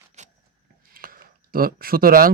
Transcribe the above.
তো সুতরাং।